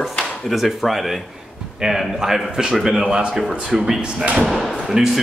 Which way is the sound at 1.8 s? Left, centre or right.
Centre.